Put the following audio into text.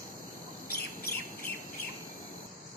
(no speech)